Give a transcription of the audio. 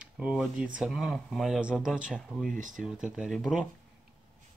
Выводиться. Но моя задача вывести вот это ребро.